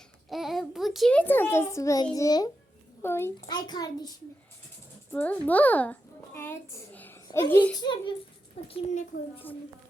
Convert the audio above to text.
Bu kimin çantası bence? Oy. Ay kardeşim. Bu. Evet. İçine bir bakayım ne koymuş annem.